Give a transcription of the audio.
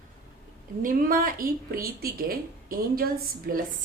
ನಿಮ್ಮ ಈ ಪ್ರೀತಿಗೆ ಏಂಜಲ್ಸ್.